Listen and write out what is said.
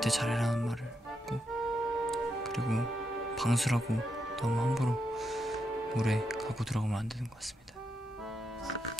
잘해라는 말을 꼭, 그리고 방수라고 너무 함부로 물에 갖고 들어가면 안 되는 것 같습니다.